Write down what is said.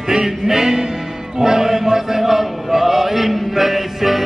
Niin voimaisen alla ihmeisiin.